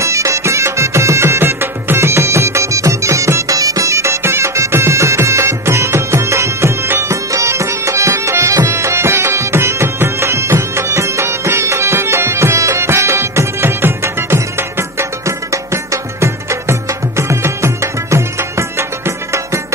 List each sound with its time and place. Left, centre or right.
0.0 s music: right
3.5 s music: right